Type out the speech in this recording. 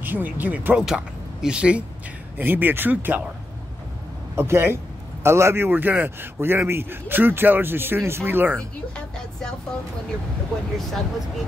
Jimmy Proton, you see? And he'd be a truth teller. Okay? I love you. We're gonna be truth tellers as soon as we learn. Did you have that cell phone when your son was being